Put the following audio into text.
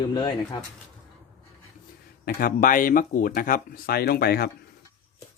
มเลยนะครับ ใบมะกรูดนะครับ ใส่ลงไปครับ